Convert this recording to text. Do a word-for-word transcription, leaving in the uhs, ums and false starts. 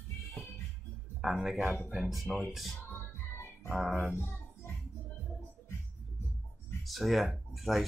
And the gabapentinoids. Um, so yeah, today's